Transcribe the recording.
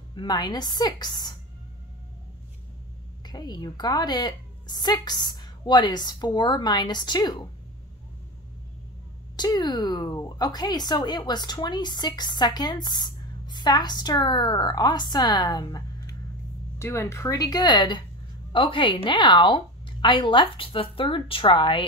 minus 6? Okay, you got it. 6. What is 4 minus 2? 2. Okay, so it was 26 seconds faster. Awesome. Doing pretty good. Okay, now I left the third try.